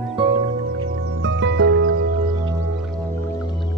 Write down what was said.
(no speech)